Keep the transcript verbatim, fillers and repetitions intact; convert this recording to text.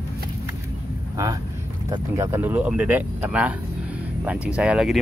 Nah, kita tinggalkan dulu Om Dede karena pancing saya lagi di.